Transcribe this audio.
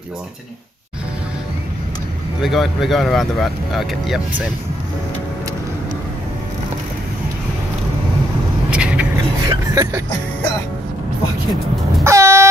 Let's continue. We're going around the right. Okay, yep, same. Fucking.